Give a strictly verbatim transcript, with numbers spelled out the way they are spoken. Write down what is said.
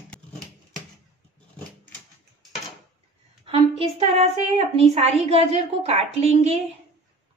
हम इस तरह से अपनी सारी गाजर को काट लेंगे।